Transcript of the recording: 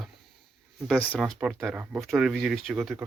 Bez transportera, bo wczoraj widzieliście go tylko.